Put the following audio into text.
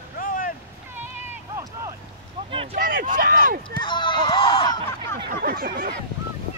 Get it, Joe!